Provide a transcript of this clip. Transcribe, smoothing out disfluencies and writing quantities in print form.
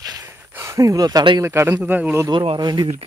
இவ்வளோ தடைகளை கடந்து தான் இவ்வளோ தூரம் வர வேண்டியது இருக்குது.